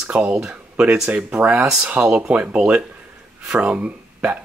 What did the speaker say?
Called, but it's a brass hollow point bullet from